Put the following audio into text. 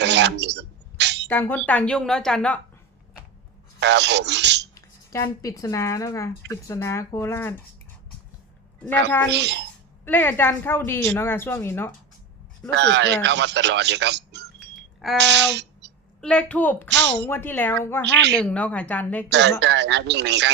งานอยู่ครับ ต่างคนต่างยุ่งเนาะอาจารย์เนาะ ครับผม อาจารย์ปริศนาเนาะค่ะปริศนาโคราช แนวทางเลขอาจารย์เข้าดีอยู่เนาะค่ะช่วงนี้เนาะรู้สึกว่า ใช่เข้ามาตลอดอยู่ครับ เลขทูบเข้างวดที่แล้วก็51เนาะค่ะอาจารย์เลขทูบเนาะ ใช่ใช่ฮะวิ่งหนึ่งครั้ง